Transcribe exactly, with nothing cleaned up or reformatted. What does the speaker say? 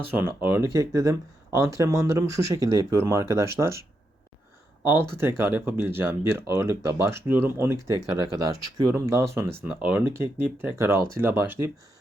Sonra ağırlık ekledim. Antrenmanlarımı şu şekilde yapıyorum arkadaşlar. altı tekrar yapabileceğim bir ağırlıkla başlıyorum. on iki tekrara kadar çıkıyorum. Daha sonrasında ağırlık ekleyip tekrar altı ile başlayıp